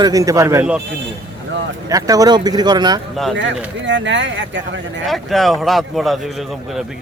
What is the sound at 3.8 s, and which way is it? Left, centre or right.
Speech, right.